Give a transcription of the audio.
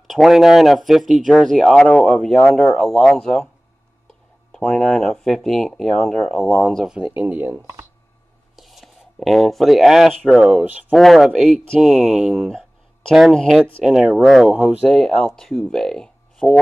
29 of 50 jersey auto of Yonder Alonso. 29 of 50 Yonder Alonso for the Indians. And for the Astros, 4 of 18, 10 hits in a row, Jose Altuve. 4